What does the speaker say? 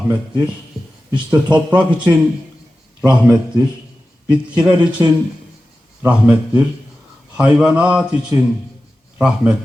Rahmettir. İşte toprak için rahmettir. Bitkiler için rahmettir. Hayvanat için rahmettir.